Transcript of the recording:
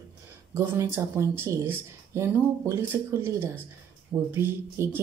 Government appointees and all political leaders will be against.